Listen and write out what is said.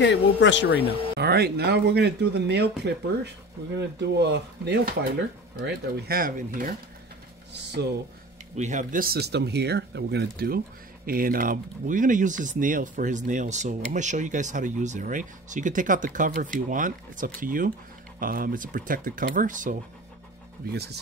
Okay, we'll brush it right now. All right, now we're gonna do the nail clippers. We're gonna do a nail filer, all right, that we have in here. So we have this system here that we're gonna do, and we're gonna use this nail for his nails. So I'm gonna show you guys how to use it, all right? So you can take out the cover if you want. It's up to you. It's a protected cover, so if you guys can